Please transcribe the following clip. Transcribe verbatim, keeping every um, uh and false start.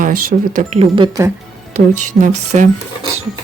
Що ви так любите точно все, щоб.